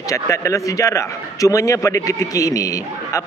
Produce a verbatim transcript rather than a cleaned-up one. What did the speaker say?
Catat dalam sejarah. Cumanya pada ketika ini,